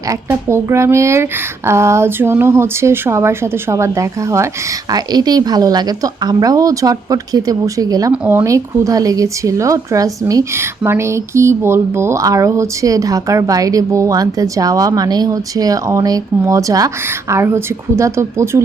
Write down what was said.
একটা প্রোগ্রামের জন্য হচ্ছে সবার সাথে সবার দেখা হয়, আর এটাই ভালো লাগে। তো আমরাও ঝটপট খেতে বসে গেলাম, অনেক ক্ষুধা লেগেছিল, ট্রাস্ট মি, মানে কি বলবো। আরও হচ্ছে ঢাকার বাইরে বউ আনতে যাওয়া মানে হচ্ছে অনেক মজা, আর হচ্ছে ক্ষুধা তো প্রচুর।